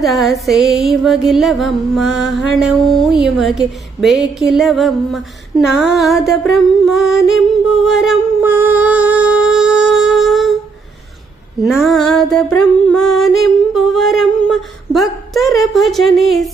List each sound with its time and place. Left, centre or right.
0.0 s music: centre
7.8 s humming: centre
11.6 s music: centre